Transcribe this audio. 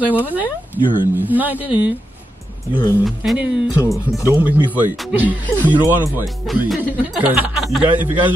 Wait, what was that? You heard me. No, I didn't. You heard me. I didn't. Don't make me fight. You don't want to fight, please. Because you guys, if you guys.